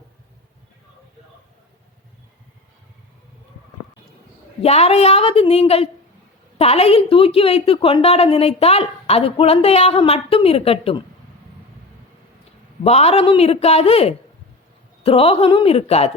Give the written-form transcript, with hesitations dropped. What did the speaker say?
யாரையாவது நீங்கள் தலையில் தூக்கி வைத்து கொண்டாட நினைத்தால் அது குழந்தையாக மட்டும் இருக்கட்டும். பாரமும் இருக்காது, துரோகமும் இருக்காது.